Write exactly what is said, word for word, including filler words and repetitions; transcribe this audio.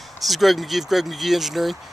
This is Greg McGee of Greg McGee Engineering.